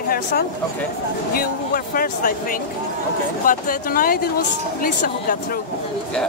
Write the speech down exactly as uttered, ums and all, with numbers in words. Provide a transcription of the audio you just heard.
Rehearsal. Okay. You were first, I think. Okay. But uh, tonight it was Lisa who got through. Yeah.